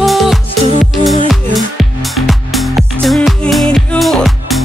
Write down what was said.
Still want you, I still need you.